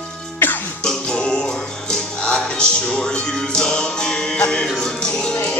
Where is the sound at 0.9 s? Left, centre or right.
Centre.